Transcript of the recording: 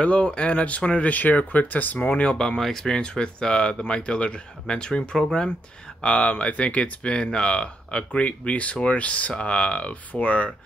Hello, and I just wanted to share a quick testimonial about my experience with the Mike Dillard mentoring program. I think it's been a great resource for